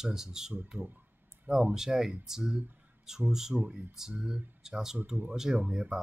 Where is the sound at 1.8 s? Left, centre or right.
Centre.